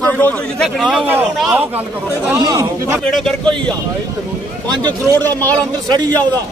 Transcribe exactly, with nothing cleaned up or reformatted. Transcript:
Bulldozer जित्थै खड़ी आओ, आओ, गल्ल करो। जित्थै बेड़ा गर्क होई गेआ, पंज करोड़ दा माल अंदर सड़ी गेआ ओह्दा।